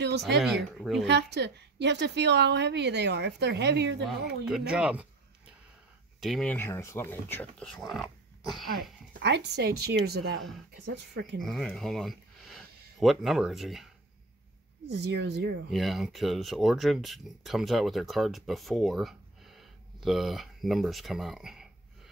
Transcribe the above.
Feels heavier. Really. You have to feel how heavy they are. If they're heavier than normal, you know. Good job. Damien Harris. Let me check this one out. All right. I'd say cheers to that one, because that's freaking... All right, hold on. What number is he? 00. Yeah, because Origins comes out with their cards before the numbers come out.